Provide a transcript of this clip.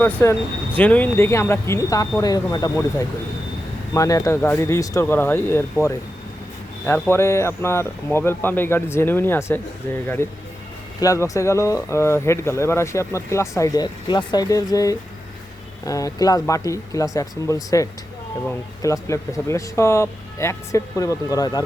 Percent genuine দেখে আমরা কিনি, তারপরে এরকম একটা মডিফাই করি, মানে একটা গাড়ি রিস্টোর করা হয়। এরপরে আপনার মোবাইল পাম্প এই গাড়ি জেনুইনই আছে, যে গাড়ির ক্লাস বক্সে গেল, হেড গেল। এবার আসি আপনার ক্লাস সাইডের। ক্লাস সাইডের যে ক্লাস বাটি, class assemble set এবং clutch plate, pressure plate সব এক সেট পরিবর্তন করা হয়। তার।